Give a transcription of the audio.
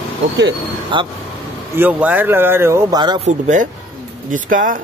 Okay, आप ये wire लगा रहे हो 12 फुट पे, जिसका।